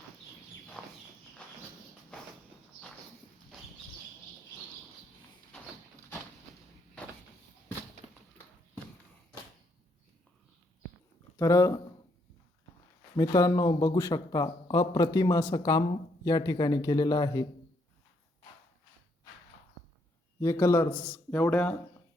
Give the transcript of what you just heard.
तर मित्रांनो, बघू शकता, अप्रतिम असं काम या ठिकाणी केलेलं आहे. हे कलर्स एवढ्या.